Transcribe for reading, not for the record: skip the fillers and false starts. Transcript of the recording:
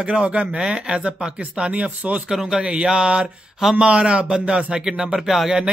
लग रहा होगा मैं एज अ पाकिस्तानी अफसोस करूंगा कि यार हमारा बंदा सेकंड नंबर पे आ गया।